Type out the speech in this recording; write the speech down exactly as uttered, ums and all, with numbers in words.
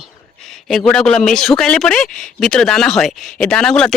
এই গোড়াগুলো মেশ শুকাইলে পরে ভিতরে দানা হয়, এই দানাগুলো।